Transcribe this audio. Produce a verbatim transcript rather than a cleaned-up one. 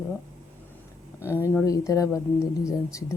ನೋಡಿ, ಈ ಥರ ಬಂದು ಡಿಸೈನ್ಸ್ ಇದು.